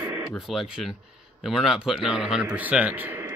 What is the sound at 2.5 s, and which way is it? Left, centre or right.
Speech, right.